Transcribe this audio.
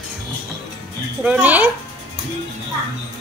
Ronit?